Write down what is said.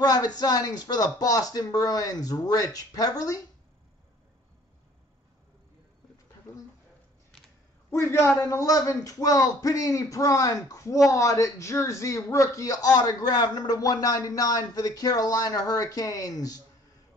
Private signings for the Boston Bruins, Rich Peverley. Rich Peverley. We've got an 11-12 Panini Prime Quad Jersey Rookie Autograph, number to 199 for the Carolina Hurricanes,